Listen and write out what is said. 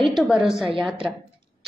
Rythu Bharosa Yatra.